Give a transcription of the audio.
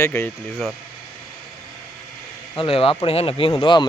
ગઈ એટલી જોર. હાલો, હવે આપણે હે ને ભીહું દોવા.